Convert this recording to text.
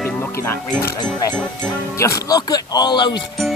Been looking at recently. Just look at all those.